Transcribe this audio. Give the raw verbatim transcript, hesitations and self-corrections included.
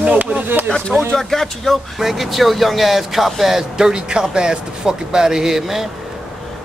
Know what it is, man. I told you I got you, yo. Man, get your young ass, cop ass, dirty cop ass the fuck up out of here, man.